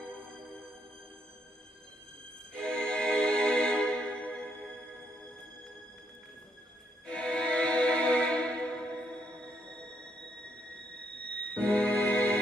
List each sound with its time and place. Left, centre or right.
0.0 s music: centre
2.5 s music: centre
7.1 s music: centre
11.2 s music: centre